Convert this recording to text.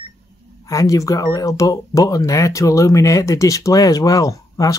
And you've got a little button there to illuminate the display as well. That's